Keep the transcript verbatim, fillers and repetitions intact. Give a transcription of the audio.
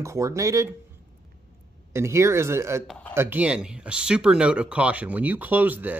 Uncoordinated. And here is, a, a again, a super note of caution. When you close this,